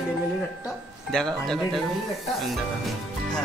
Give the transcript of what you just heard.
ml এর একটা। দেখা দেখা দেখা। একটা। দেখা। হ্যাঁ।